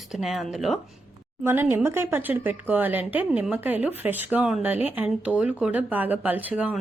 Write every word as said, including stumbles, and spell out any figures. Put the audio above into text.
అందులో. మనం నిమ్మకాయ పచ్చడి పెట్టుకోవాలంటే నిమ్మకాయలు ఫ్రెష్గా ఉండాలి అండ్ తోలు కూడా బాగా పల్చగా.